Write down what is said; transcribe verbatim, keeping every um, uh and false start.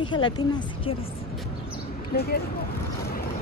Gelatina si quieres. ¿Le quieres?